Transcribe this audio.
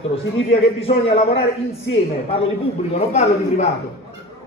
Significa che bisogna lavorare insieme, parlo di pubblico, non parlo di privato.